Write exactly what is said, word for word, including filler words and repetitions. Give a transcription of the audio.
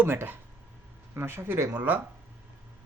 এটা ইমাম শাফি রহিমুল্লাহ।